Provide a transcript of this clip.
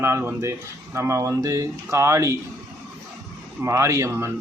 நாள் வந்து நம்ம வந்து காளி மாரியம்மன்.